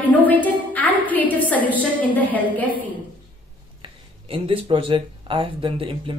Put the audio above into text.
Innovative and creative solution in the healthcare field. In this project, I have done the